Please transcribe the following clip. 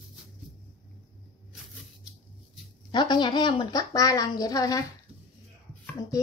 Đó cả nhà thấy không, mình cắt 3 lần vậy thôi ha. Mình chia.